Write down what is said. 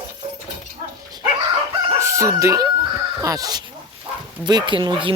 Сюди аж викину їм.